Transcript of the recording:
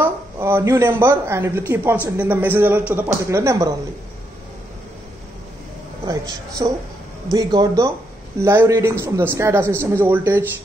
New number, and it will keep on sending the message alert to the particular number only. Right, so we got the live readings from the SCADA system is voltage.